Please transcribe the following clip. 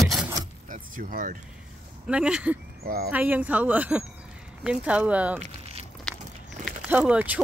That's too hard. ហ្នឹង Wow. ហើយយើងត្រូវឈ